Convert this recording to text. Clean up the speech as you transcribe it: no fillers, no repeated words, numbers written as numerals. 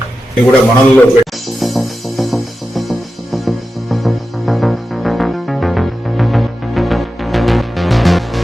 కూడా మనల్లో.